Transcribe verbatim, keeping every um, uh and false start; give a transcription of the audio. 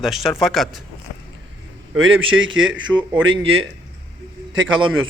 Arkadaşlar. Fakat öyle bir şey ki şu o-ringi tek alamıyorsunuz.